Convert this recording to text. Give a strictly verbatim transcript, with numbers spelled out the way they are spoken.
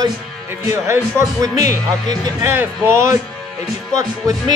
If you ain't fucking with me, I'll kick your ass, boy. If you fuck with me.